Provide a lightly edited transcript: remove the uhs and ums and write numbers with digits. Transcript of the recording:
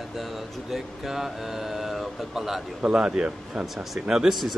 Dalla Giudecca, Hotel Palladio. Palladio, fantastic. Now this is